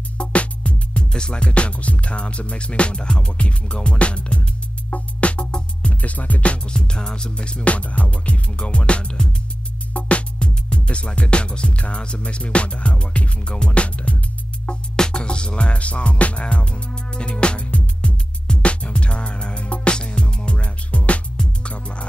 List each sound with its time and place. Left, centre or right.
0.2 s music: left
5.9 s music: left
6.7 s music: left
14.7 s music: left